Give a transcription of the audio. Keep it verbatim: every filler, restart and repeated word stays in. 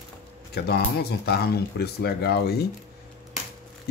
Que é da Amazon, tava num preço legal aí.